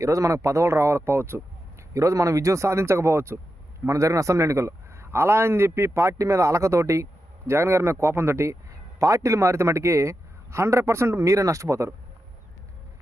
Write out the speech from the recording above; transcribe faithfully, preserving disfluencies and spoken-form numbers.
ఈరోజు మనకు పదవులు రావకపోవచ్చు, ఈరోజు మనం విజయం సాధించకపోవచ్చు మన జరిగిన అసెంబ్లీ ఎన్నికల్లో. అలా అని చెప్పి పార్టీ మీద అలకతోటి, జగన్ గారి మీద కోపంతో పార్టీలు మారితే మటుకి హండ్రెడ్ పర్సెంట్ మీరే నష్టపోతారు.